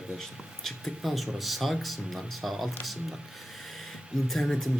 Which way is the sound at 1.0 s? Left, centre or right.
Centre.